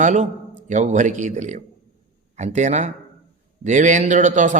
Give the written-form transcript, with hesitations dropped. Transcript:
ఎవ్వరికీ తెలియవు. అంతేనా? దేవేంద్రుడితో.